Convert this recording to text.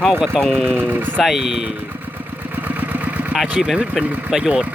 เฮาก็ต้องใช้อาชีพให้มันเป็นประโยชน์